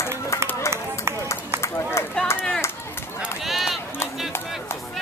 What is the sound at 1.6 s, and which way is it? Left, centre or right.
Run, left.